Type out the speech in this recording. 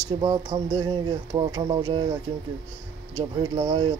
उसके बाद हम देखेंगे थोड़ा ठंडा हो जाएगा, क्योंकि जब हीट लगाएगा।